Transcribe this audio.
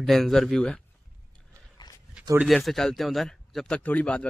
Danger view है। थोड़ी देर से चलते हैं उधर, जब तक थोड़ी बात।